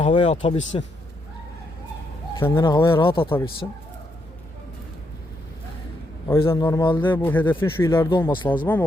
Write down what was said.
Havaya atabilsin. Kendini havaya rahat atabilsin. O yüzden normalde bu hedefin şu ileride olması lazım ama